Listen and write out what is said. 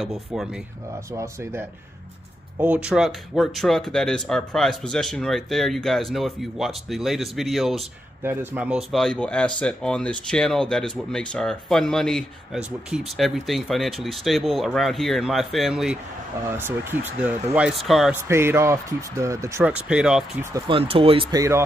For me. So I'll say that. Old truck, work truck, that is our prized possession right there. You guys know if you've watched the latest videos, that is my most valuable asset on this channel. That is what makes our fun money. That is what keeps everything financially stable around here in my family. So it keeps the wife's cars paid off, keeps the trucks paid off, keeps the fun toys paid off.